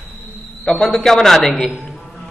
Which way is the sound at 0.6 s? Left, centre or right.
Centre.